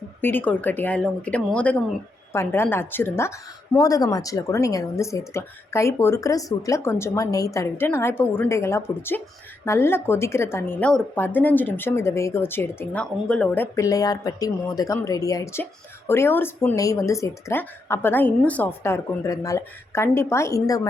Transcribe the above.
பிடி கொழுக்கட்டையா இல்லை உங்ககிட்ட மோதகம் பண்ணுற அந்த அச்சு இருந்தால் மோதகம் அச்சில் கூட நீங்கள் அதை வந்து சேர்த்துக்கலாம். கை பொறுக்கிற சூட்டில் கொஞ்சமாக நெய் தடவிட்டு நான் இப்போ உருண்டைகளாக பிடிச்சி நல்லா கொதிக்கிற தண்ணியில் ஒரு 15 நிமிஷம் இதை வேக வச்சு எடுத்திங்கன்னா உங்களோட பிள்ளையார்பட்டி மோதகம் ரெடி ஆகிடுச்சு. ஒரே ஒரு ஸ்பூன் நெய் வந்து சேர்த்துக்கிறேன். அப்போ தான் இன்னும் சாஃப்டாக இருக்குன்றதுனால. கண்டிப்பாக இந்த